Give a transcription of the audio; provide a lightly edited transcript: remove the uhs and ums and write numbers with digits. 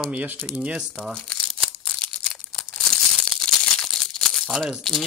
Mi jeszcze Iniesta. Ale